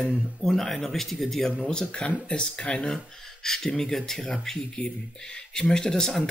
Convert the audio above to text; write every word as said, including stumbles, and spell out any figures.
Denn ohne eine richtige Diagnose kann es keine stimmige Therapie geben. Ich möchte das an